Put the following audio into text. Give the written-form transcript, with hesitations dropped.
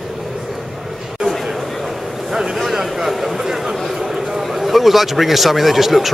I always like to bring in something that just looks